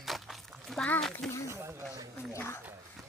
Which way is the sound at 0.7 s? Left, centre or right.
Left.